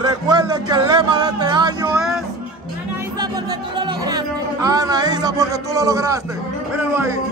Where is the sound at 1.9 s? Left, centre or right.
Centre.